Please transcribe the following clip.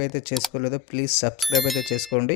అయితే చేసుకోలేదో please subscribe అయితే చేసుకోండి.